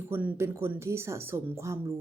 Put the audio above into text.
เป็นคนที่สะสมความรู้